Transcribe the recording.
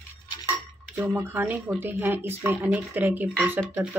जो मखाने होते हैं इसमें अनेक तरह के पोषक तत्व।